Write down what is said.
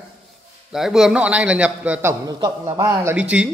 Đấy, vừa nọ nay là nhập tổng cộng là 3 là đi 9.